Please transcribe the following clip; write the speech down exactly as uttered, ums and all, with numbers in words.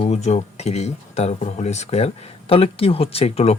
যোগ থ্রি তার উপর হোল স্কোয়ার। তাহলে কি হচ্ছে একটু লক্ষ্য।